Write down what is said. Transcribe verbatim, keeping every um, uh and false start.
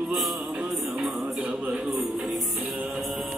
Vamana Madhava Govinda.